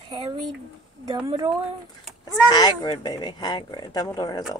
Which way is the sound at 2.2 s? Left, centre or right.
Centre.